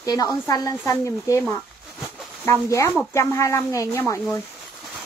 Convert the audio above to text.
Chị nào ưng xanh lên xanh giùm cho em ạ. Đồng giá 125.000 nha mọi người.